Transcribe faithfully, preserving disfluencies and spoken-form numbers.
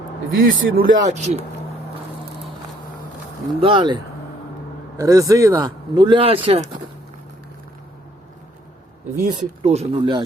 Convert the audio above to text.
Вісі нулячі. Далі. Резина нуляча. Вісі теж нулячі.